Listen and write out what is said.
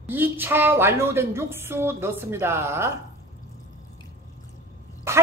2차 완료된 육수 넣습니다.